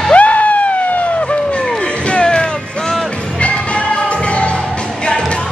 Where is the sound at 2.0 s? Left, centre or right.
Left.